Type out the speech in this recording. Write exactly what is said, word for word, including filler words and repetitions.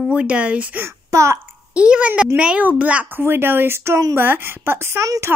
Widows, but even the male black widow is stronger, but sometimes.